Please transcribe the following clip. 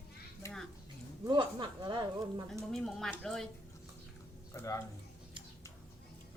บ่น่ะ ลวดมัดก็ได้ ลวดมัด มันบ่มีหม่องมัดเลย กระดาน